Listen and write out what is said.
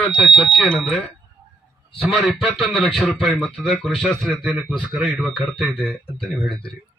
ಚರ್ಚೆ ಏನಂದ್ರೆ ಸುಮಾರು 21 ಲಕ್ಷ ರೂಪಾಯಿ ಮೊತ್ತದ ಕುಲಶಾಸ್ತ್ರ ಅಧ್ಯಯನಕ್ಕೋಸ್ಕರ ಇಡುವ ಕಡತ ಇದೆ ಅಂತ ನೀವು ಹೇಳಿದ್ದೀರಿ.